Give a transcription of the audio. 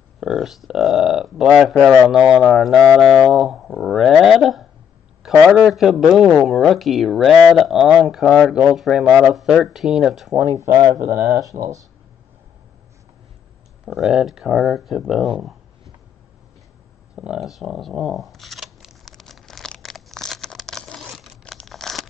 First, black parallel, Nolan Arenado, red. Carter Kieboom, rookie, red on card, gold frame auto, 13 of 25 for the Nationals. Red Carter Kieboom. That's a nice one as well.